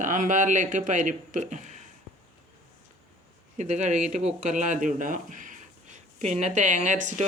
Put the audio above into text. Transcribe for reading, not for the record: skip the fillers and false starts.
സാമ്പാറിലേക്ക് പരിപ്പ് ഇത് കഴുകിയിട്ട് കുക്കറിൽ ആദ്യം ഇടാം. പിന്നെ തേങ്ങ അരച്ചിട്ട്.